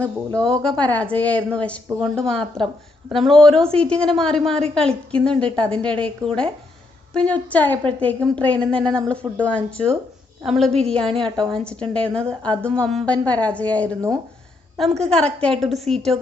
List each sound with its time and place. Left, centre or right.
0.3 s a woman's voice: centre
15.9 s speech: right